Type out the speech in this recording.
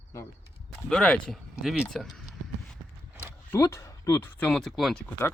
Новий. До речі, дивіться. Тут, в цьому циклончику, так,